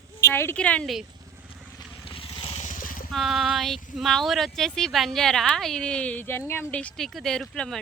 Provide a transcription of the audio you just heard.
సైడ్కి రండి. మా ఊరు వచ్చేసి బంజారా, ఇది జనగాం డిస్టిక్ దేవరుప్పుల.